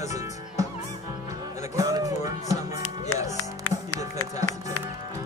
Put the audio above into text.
Present and accounted for somewhere? Yes, you did a fantastic job.